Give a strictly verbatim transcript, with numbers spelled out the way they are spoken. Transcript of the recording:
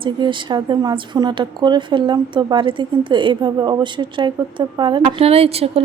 স্বাদে মাছ ভুনাটা করে ফেললাম। তো বাড়িতে কিন্তু এইভাবে অবশ্যই ট্রাই করতে পারেন। আপনারা ইচ্ছা করলে।